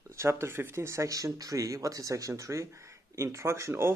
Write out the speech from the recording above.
Chapter 15, section 3. What is section 3? Introduction of.